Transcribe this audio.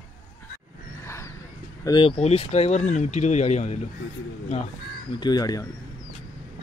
അത് പോലീസ് ഡ്രൈവറിന് 120 ചാടിയാൽ മതിയല്ലോ. ആ, 120 ചാടിയാൽ മതി.